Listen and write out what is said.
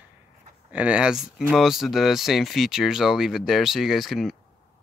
And it has most of the same features. I'll leave it there so you guys can